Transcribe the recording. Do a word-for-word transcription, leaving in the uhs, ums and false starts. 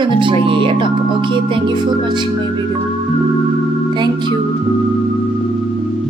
ഒന്ന് ട്രൈ ചെയ്യാം കേട്ടോ. അപ്പോൾ okay, thank you for watching my video. Thank you.